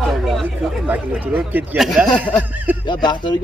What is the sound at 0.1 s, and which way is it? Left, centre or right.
Speech, centre.